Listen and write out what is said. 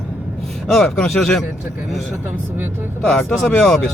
No dobra, w każdym razie. Czekaj, czekaj, muszę tam sobie to chyba Tak, to sobie obierz.